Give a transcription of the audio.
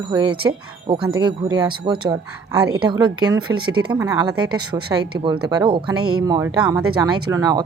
হয়েছে, ওখান থেকে ঘুরে আসবো চল। আর এটা হলো গ্রিনফিল্ড সিটিতে, মানে আলাদা একটা সোসাইটি বলতে পারো। ওখানে এই মলটা আমাদের জানাই ছিল না।